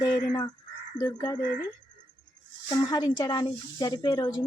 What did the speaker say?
దుర్గాదేవి సంహరించడానికి జరిపే రోజుని.